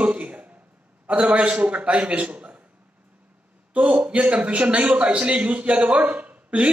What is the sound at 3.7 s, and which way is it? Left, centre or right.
A man's voice, right.